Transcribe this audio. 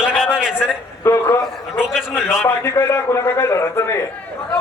तुला काय बघायचं रे? डोकं. डोकंच म्हणलो आम्ही. बाकी काय दाखवू नका, काय धडाचं नाही.